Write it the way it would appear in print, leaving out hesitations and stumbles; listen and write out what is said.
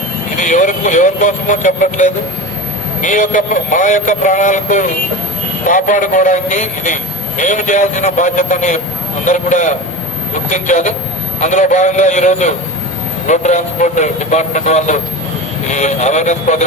ఇది ఎవరి కోసమో చెప్పట్లేదు, మా యొక్క ప్రాణాలకు కాపాడుకోవడానికి ఇది మేము చేయాల్సిన బాధ్యతని అందరూ కూడా గుర్తించాలి. అందులో భాగంగా ఈరోజు road transport department వాళ్ళు ఈ అవేర్నెస్ ప్రోగ్రామ్.